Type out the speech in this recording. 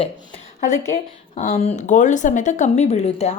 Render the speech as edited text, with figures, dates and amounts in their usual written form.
ಅದಕ್ಕೆ ಗೋಲ್ಡ್ ಸಮೇತ ಕಮ್ಮಿ ಬೀಳುತ್ತೆ.